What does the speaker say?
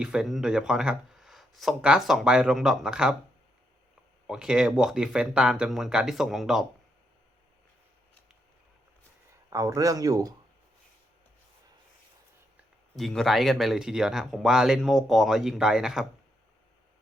Defense โดยเฉพาะนะครับ ส่งการ์ด2ใบลง drop นะครับ โอเค บวก Defense ตามจำนวนการ์ดที่ส่งลง drop เอาเรื่องอยู่ ยิง ride กันไปเลยทีเดียวนะครับผมว่าเล่นโม่กองแล้วยิง ride นะครับ